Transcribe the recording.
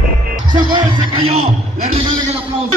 Se fue, se cayó. Le regalen el aplauso.